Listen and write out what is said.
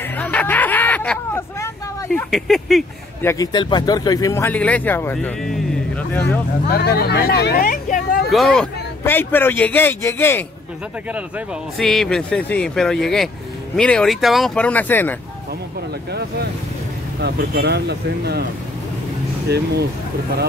Y aquí está el pastor, que hoy fuimos a la iglesia, pastor. Sí, gracias a Dios. ¿Cómo? Ey, pero llegué. ¿Pensaste que era la ceiba vos? Sí, pensé, sí, pero llegué. Mire, ahorita vamos para una cena. Vamos para la casa a preparar la cena que hemos preparado.